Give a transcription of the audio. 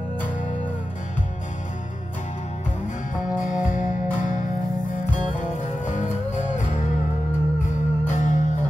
(no speech)